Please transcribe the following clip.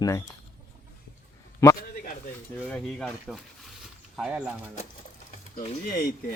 नाही. हे बघा, ही काढतो खायला आम्हाला. इथे.